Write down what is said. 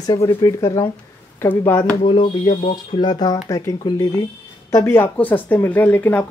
से वो रिपीट कर रहा हूँ, कभी बाद में बोलो भैया बॉक्स खुला था, पैकिंग खुली थी, तभी आपको सस्ते मिल रहे हैं। लेकिन आपको।